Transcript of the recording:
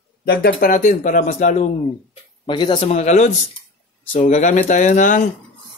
Dagdag pa natin para mas lalong makita sa mga kalods. So gagamit tayo ng